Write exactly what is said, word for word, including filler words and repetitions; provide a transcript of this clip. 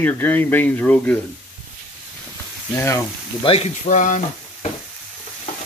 Your green beans real good. Now, the bacon's frying.